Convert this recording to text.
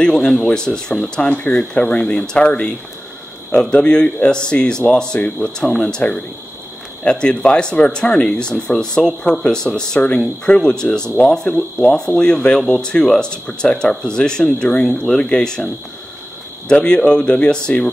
Legal invoices from the time period covering the entirety of WSC's lawsuit with Tomah Integrity. At the advice of our attorneys and for the sole purpose of asserting privileges lawfully available to us to protect our position during litigation, WOWSC